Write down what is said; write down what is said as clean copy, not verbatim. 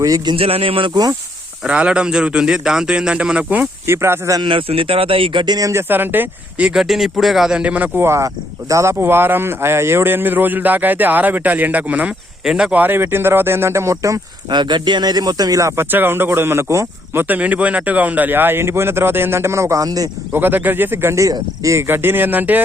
ఈ గింజలు అనేవి మనకు రాలడం జరుగుతుంది. దాంతో ఏంటంటే మనకు ఈ ప్రాసెస్ అనేది నడుస్తుంది. తర్వాత ఈ గడ్డిని ఏం చేస్తారంటే, ఈ గడ్డిని ఇప్పుడే కాదండి, మనకు దాదాపు వారం 7-8 రోజుల దాకా అయితే ఆరబెట్టాలి ఎండకు. మనం ఎండకు ఆరబెట్టిన తర్వాత ఏంటంటే మొత్తం గడ్డి అనేది మొత్తం ఇలా పచ్చగా ఉండకూడదు, మనకు మొత్తం ఎండిపోయినట్టుగా ఉండాలి. ఆ ఎండిపోయిన తర్వాత ఏంటంటే మనం ఒక దగ్గర చేసి ఈ గడ్డిని ఏంటంటే.